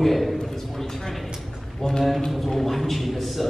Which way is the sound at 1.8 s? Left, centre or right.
Centre.